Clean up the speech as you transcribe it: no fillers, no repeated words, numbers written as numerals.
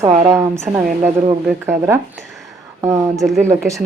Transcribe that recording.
So ಆರಾಮ್ಸೆ ನಾವು ಎಲ್ಲಾದರೂ ಹೋಗ್ಬೇಕಾದ್ರೆ ಜಲ್ದಿ ಲೊಕೇಶನ್.